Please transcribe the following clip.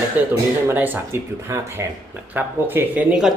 เตอร์ตัวนี้ให้มาได้ 30.5 แทนนะครับ โอเคเคสนี้ก็